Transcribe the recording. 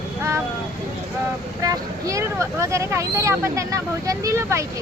खीर वगैरे काहीतरी आपण त्यांना भोजन दिलं पाहिजे.